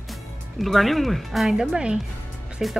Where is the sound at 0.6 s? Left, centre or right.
Centre.